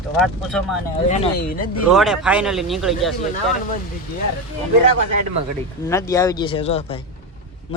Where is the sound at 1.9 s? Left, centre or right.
Centre.